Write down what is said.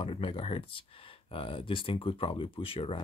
megahertz. This thing could probably push your RAM.